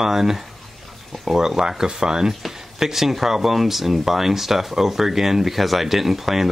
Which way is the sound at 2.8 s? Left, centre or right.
Centre.